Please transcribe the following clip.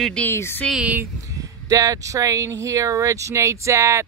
DC. That train here originates at